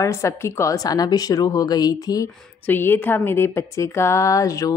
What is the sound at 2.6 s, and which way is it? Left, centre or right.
Speech, left.